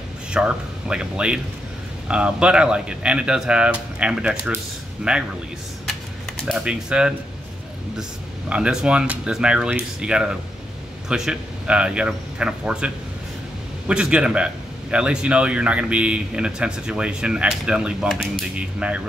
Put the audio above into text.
sharp, like a blade. But I like it, and it does have ambidextrous mag release. That being said, on this one, this mag release, you gotta push it, you gotta kind of force it, which is good and bad. At least you know you're not gonna be in a tense situation accidentally bumping the mag.